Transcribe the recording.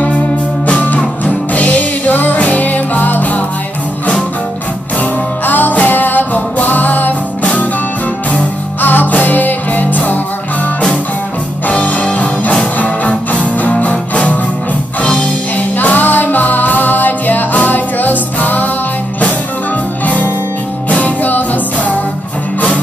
Later in my life, I'll have a wife, I'll play guitar, and I might, yeah, I just might become a star.